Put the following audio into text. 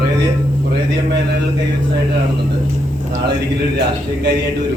കുറേയധികം മേഖലകളിൽ കൈവച്ചതായിട്ട് കാണുന്നുണ്ട്. നാളെ ഒരിക്കലും ഒരു രാഷ്ട്രീയക്കാരിയായിട്ട് വരും.